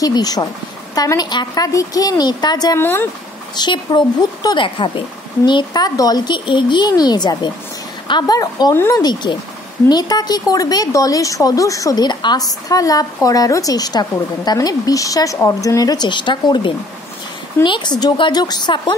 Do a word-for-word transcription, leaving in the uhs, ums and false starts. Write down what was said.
বিষয়। তার মানে একাদিকে নেতা যেমন সে প্রভুত্ব দেখাবে, নেতা দলকে এগিয়ে নিয়ে যাবে, আবার অন্যদিকে নেতা কি করবে, দলের সদস্যদের আস্থা লাভ করারও চেষ্টা করবেন, তার মানে বিশ্বাস অর্জনেরও চেষ্টা করবেন। নেক্সট, যোগাযোগ স্থাপন।